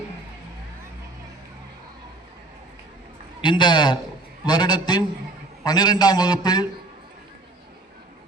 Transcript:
இந்த வருடத்தின் 12ஆம் வகுப்பில்.